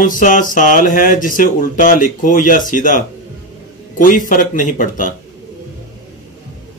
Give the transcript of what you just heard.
सा साल है जिसे उल्टा लिखो या सीधा, कोई फर्क नहीं पड़ता?